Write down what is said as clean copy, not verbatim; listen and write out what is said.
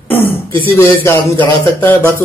किसी भी एज का आदमी करा सकता है। बस।